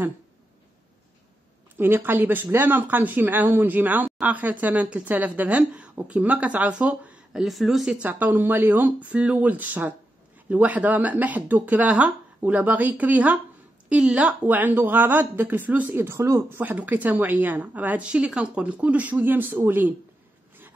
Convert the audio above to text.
يعني قال لي باش بلا ما نبقى نمشي معاهم ونجي معاهم، آخر ثمن 3000 درهم. وكما كتعرفوا الفلوس يتعطاو لماليهم في الأول د الشهر، الواحد راه ما حدو كراها ولا باغي يكريها الا وعنده غرض داك الفلوس يدخلوه في واحد الوقيته معينة. راه هادشي اللي كنقول، نكونوا شوية مسؤولين.